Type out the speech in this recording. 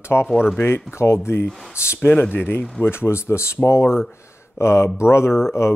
topwater bait called the Spinadiddy, which was the smaller brother